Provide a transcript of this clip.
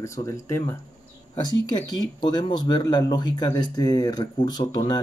Del tema. Así que aquí podemos ver la lógica de este recurso tonal.